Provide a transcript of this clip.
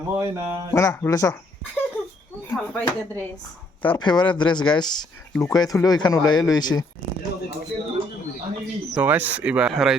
মইনা বোলে চা। ভাল পাইছে ড্ৰেছ। তাৰ favourite dress guys, লুকাই থলেও এইখন ওলাইয়ে লৈছে। তো গাইছ, এইবাৰ।